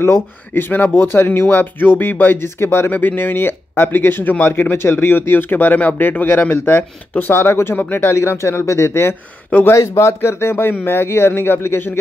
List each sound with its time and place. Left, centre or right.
0.0 s speech: left
2.9 s speech: left
7.7 s speech: left
8.1 s speech: left
9.5 s speech: left
9.8 s speech: left